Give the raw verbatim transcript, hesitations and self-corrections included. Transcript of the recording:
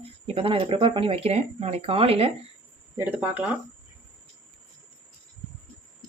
இப்போ தான் நான் இதை ப்ரிப்பேர் பண்ணி வைக்கிறேன். நாளைக்கு காலையில் எடுத்து பார்க்கலாம்.